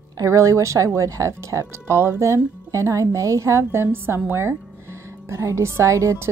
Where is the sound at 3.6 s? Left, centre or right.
Right.